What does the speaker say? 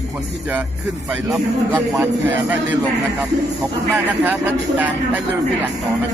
คนที่จะขึ้นไปรับรางวัลแพไร่เล่ลมนะครับ ขอบคุณมากนะครับ และติดตามไร่เล่ลมที่หลังต่อนะ